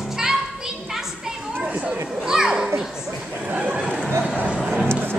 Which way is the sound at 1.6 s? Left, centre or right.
Right.